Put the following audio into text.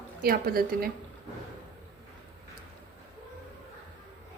या पद्धतीने.